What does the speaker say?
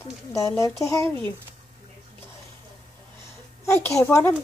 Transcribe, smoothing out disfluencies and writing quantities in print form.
They love to have you. Okay, what I'm